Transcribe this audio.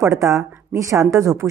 पडता मी शांत झोपू.